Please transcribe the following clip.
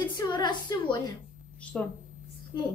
Раз сегодня. Что? Ну.